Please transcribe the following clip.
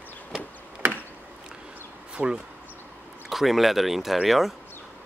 Full cream leather interior.